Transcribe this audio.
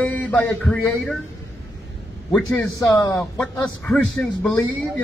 By a creator, which is what us Christians believe.